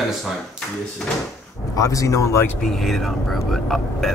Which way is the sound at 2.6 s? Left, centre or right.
Centre.